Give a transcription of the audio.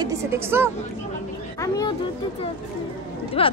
দিছে দেখছো? আমিও ধরতে চাচ্ছি। দিবা।